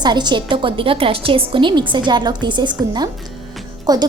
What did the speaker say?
ఒకసారి చేత్తో కొద్దిగా క్రష్ చేసుకుని మిక్సర్ జార్లోకి తీసేసుకుందాం. కొద్ది.